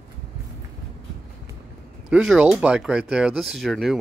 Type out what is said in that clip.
Here's your old bike right there. This is your new